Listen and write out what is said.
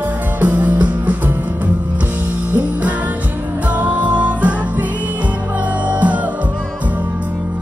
Imagine all the people.